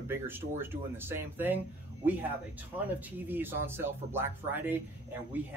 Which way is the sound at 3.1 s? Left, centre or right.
Centre.